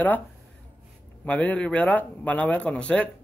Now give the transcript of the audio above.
Maribel Rivera, van a ver a conocer.